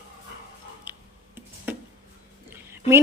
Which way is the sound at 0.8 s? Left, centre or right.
Centre.